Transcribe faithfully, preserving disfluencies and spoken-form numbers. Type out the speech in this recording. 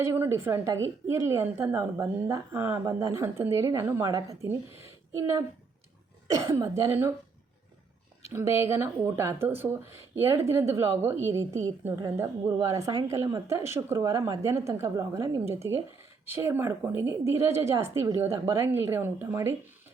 ಧೀರಜ್ಗೂ ಡಿಫ್ರೆಂಟಾಗಿ ಇರಲಿ ಅಂತಂದು ಅವ್ನು ಬಂದ ಬಂದಾನ ಅಂತಂದೇಳಿ ನಾನು ಮಾಡಾಕತ್ತೀನಿ. ಇನ್ನು ಮಧ್ಯಾಹ್ನನೂ ಬೇಗನೆ ಊಟ ಆಯ್ತು. ಸೊ ಎರಡು ದಿನದ ವ್ಲಾಗು ಈ ರೀತಿ ಇತ್ತು ನೋಡ್ರಿ. ಅಂದ್ರೆ ಗುರುವಾರ ಸಾಯಂಕಾಲ ಮತ್ತು ಶುಕ್ರವಾರ ಮಧ್ಯಾಹ್ನ ತನಕ ವ್ಲಾಗನ್ನು ನಿಮ್ಮ ಜೊತೆಗೆ ಶೇರ್ ಮಾಡ್ಕೊಂಡಿನಿ. ಧೀರಜ ಜಾಸ್ತಿ ವಿಡಿಯೋದಾಗ ಬರಂಗಿಲ್ಲ ರೀ, ಅವ್ನು ಊಟ ಮಾಡಿ.